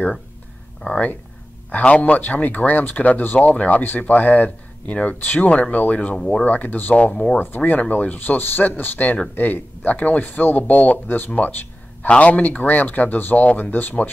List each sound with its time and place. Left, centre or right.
0.8 s speech: left
6.4 s speech: left